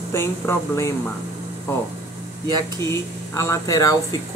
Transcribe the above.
Tem problema, ó. E aqui a lateral ficou.